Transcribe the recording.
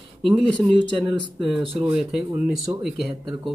English news channel शुरू हुए थे 1971 को।